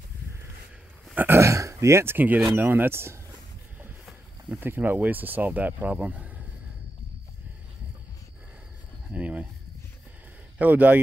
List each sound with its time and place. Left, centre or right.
1.1 s a sound: right
1.4 s speech: right
2.1 s speech: right
4.5 s speech: right
9.1 s speech: centre
10.6 s speech: right